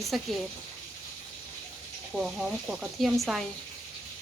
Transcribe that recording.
สะเกษ ขั่วหอมขั่วกระเทียมใส่